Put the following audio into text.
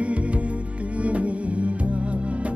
Titingin.